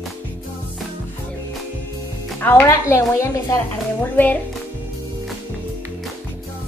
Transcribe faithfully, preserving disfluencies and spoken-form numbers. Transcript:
Ahora le voy a empezar a revolver.